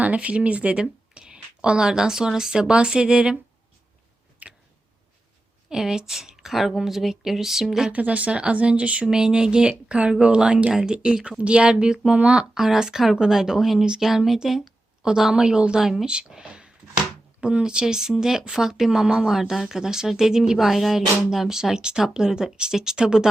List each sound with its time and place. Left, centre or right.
0.0 s speech: right
0.8 s speech: right
4.4 s tick: right
5.6 s speech: centre
7.9 s speech: right
9.0 s speech: centre
12.5 s speech: centre
15.8 s speech: centre
16.0 s speech: right